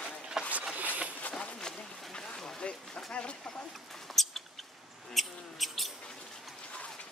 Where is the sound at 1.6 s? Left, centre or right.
Centre.